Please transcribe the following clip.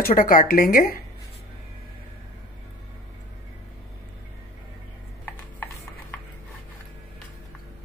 छोटा काट लेंगे।